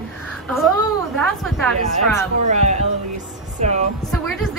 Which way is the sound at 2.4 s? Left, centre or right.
Right.